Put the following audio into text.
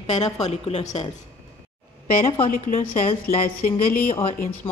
Parafollicular cells. Parafollicular cells lie singly or in small